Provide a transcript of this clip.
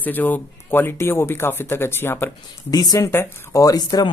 से जो क्वालिटी है वो भी काफी तक अच्छी यहाँ पर डिसेंट है। और इस तरह।